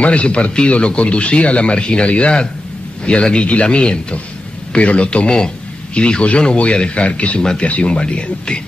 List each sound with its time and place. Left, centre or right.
0.0 s a man's voice: left